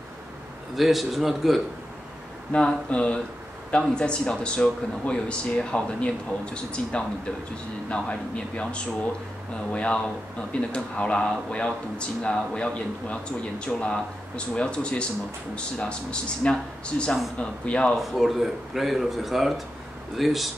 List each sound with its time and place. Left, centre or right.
0.7 s speech: centre
2.5 s speech: centre
17.9 s speech: centre